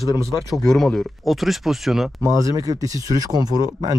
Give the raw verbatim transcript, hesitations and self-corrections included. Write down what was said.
Var. Çok yorum alıyorum. Oturuş pozisyonu, malzeme kalitesi, sürüş konforu bence.